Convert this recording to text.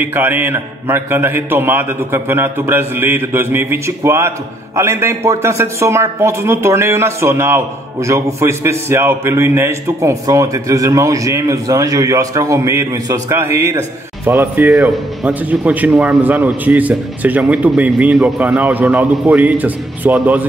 Arena, marcando a retomada do Campeonato Brasileiro 2024, além da importância de somar pontos no torneio nacional. O jogo foi especial pelo inédito confronto entre os irmãos gêmeos Ángel e Oscar Romero em suas carreiras. Fala, fiel! Antes de continuarmos a notícia, seja muito bem-vindo ao canal Jornal do Corinthians, sua dose